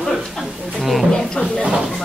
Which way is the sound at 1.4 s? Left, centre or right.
Left.